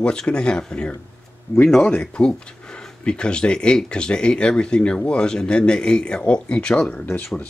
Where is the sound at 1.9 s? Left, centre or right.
Centre.